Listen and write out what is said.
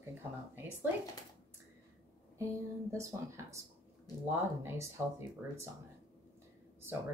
Can come out nicely. And this one has a lot of nice healthy roots on it. So we're